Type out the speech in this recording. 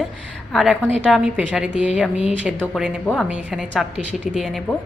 আর এখন এটা আমি প্রেশারে দিয়ে আমি সেদ্ধ করে নেব। আমি এখানে 4টি সিটি দিয়ে নেব।